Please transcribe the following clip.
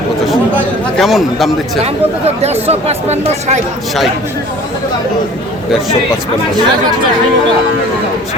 85। কেমন দাম দিচ্ছে? দাম বলতেছে 150, 55, 60। 60, 150, 55, 60।